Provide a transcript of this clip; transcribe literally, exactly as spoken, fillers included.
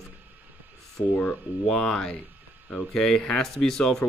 for y. Okay, has to be solved for